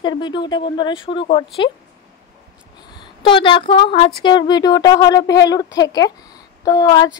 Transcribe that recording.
ভিডিওটা বন্ধুরা শুরু করছি। তো দেখো আজকের ভিডিওটা হলো ভেলুর থেকে। তো আজ।